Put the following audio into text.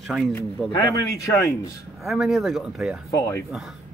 Chains and bother. How many chains? How many have they got them, Peter? 5.